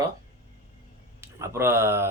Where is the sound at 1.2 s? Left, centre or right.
Centre.